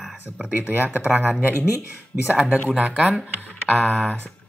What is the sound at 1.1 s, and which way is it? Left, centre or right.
Speech, right.